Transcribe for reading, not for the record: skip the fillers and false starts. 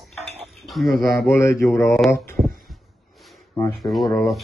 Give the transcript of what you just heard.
Igazából egy óra alatt, másfél óra alatt.